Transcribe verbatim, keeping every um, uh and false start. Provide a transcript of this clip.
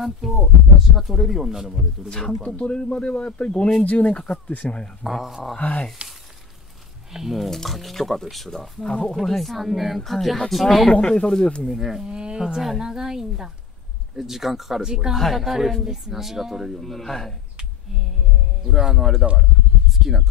ゃんと梨が取れるようになるまでどれぐらいちゃんと取れるまではやっぱりごねんじゅうねんかかってしまいますね。あはい。もう柿とかと一緒だ。桃栗さんねん、柿はちねん。もう本当にそれですね。ね。えー、じゃあ長いんだ。え、時間かかる。時間かかるんですね。梨が取れるようになるまで。はい。俺はあのあれだから、好きな。